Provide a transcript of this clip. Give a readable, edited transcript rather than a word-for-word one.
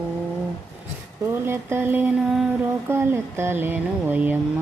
రోలెత్తలేను రోకలెత్తలేను ఓయమ్మ.